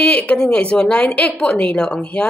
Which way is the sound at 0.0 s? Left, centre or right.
Left.